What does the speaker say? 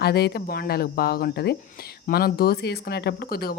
అదైతే బోండాలకు బాగుంటుంది. మనం దోశ వేసుకునేటప్పుడు కొద్దిగా.